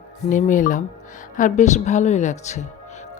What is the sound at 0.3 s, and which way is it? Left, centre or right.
A woman's voice, left.